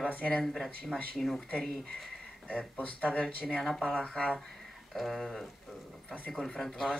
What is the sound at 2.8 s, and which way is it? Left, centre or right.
Speech, left.